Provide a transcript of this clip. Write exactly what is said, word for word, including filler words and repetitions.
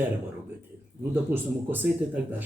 Дерево робити. Ну, допустимо, косити і так далі.